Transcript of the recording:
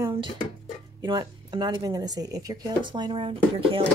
You know what? I'm not even going to say if your kale is flying around. Your kale